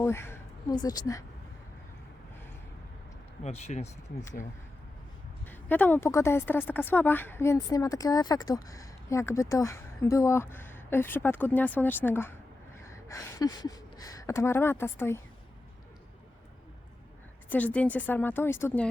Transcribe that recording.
Muzyczne. No dzisiaj niestety nic nie ma. Wiadomo, pogoda jest teraz taka słaba, więc nie ma takiego efektu, jakby to było w przypadku dnia słonecznego. A tam armata stoi. Chcesz zdjęcie z armatą i studnia.